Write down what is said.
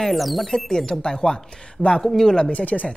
Là mất hết tiền trong tài khoản. Và cũng như là mình sẽ chia sẻ.